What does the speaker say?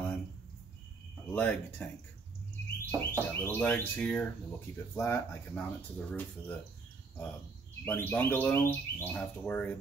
Leg tank. It's got little legs here. We'll keep it flat. I can mount it to the roof of the bunny bungalow. You don't have to worry.